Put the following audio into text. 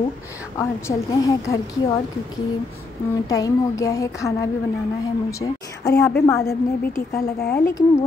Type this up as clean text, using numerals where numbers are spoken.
और चलते हैं घर की ओर क्योंकि टाइम हो गया है, खाना भी बनाना है मुझे। और यहाँ पे माधव ने भी टीका लगाया, लेकिन वो